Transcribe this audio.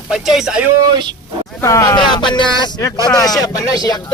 45 Ayush, 15 50, 1550.